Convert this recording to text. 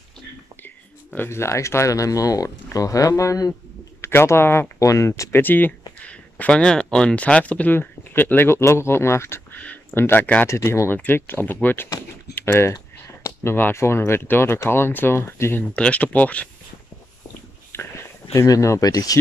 Ein bisschen eingesteigt, dann haben wir noch der Hermann, Gerda und Betty gefangen und das Halfter ein bisschen lockerer gemacht. Und Agathe, die haben wir nicht gekriegt, aber gut. Noch war halt vorher noch welche da, der Karl und so, die haben den Rest gebracht. Haben wir noch bei den Kühe.